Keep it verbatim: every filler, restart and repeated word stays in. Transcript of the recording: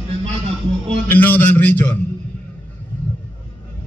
The mother for all the northern region.